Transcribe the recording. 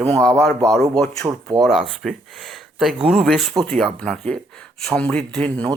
এবং আবার 12 বছর পর আসবে। তাই গুরু বৃহস্পতি আপনাকে সমৃদ্ধির।